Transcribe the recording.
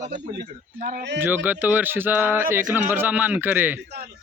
जो गतवर्षीचा एक नंबरचा मानकर आहे.